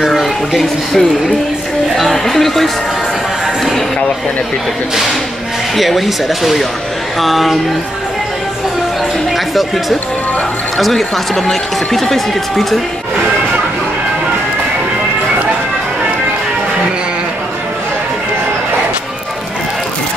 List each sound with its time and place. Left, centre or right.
0.1 s a sound: centre
2.0 s speech: centre
5.8 s speech: centre
10.8 s speech: centre